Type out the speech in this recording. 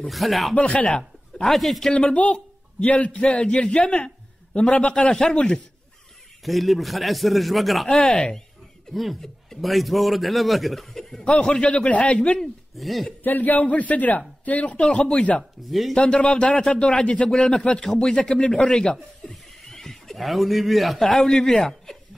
بالخلعه. بالخلعه. عاد تيتكلم البوق ديال الجامع، المرأة باقا لها شهر ولدت. كاين اللي بالخلعه سرج بقرة. إيه. بغى يتبورد على بقرة. بقاو يخرجوا هذوك الحاجبن تلقاهم في السدرة تيلقطوا الخبويزه. تنضربها بظهرها تدور عندي تنقول لها ما كفاتك خبويزه كملي بالحريقه. عاوني بها. عاوني بها.